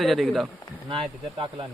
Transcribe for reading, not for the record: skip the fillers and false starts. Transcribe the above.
त्याच्यात एकदा. नाही, त्याच्यात टाकला.